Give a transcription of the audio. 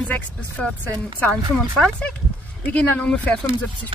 6 bis 14 zahlen 25. Wir gehen dann ungefähr 75.